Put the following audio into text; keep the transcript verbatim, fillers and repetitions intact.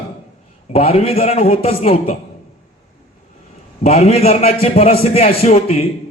बारवी धरण होतच नव्हतं. बारवी धरणाची परिस्थिती अशी होती.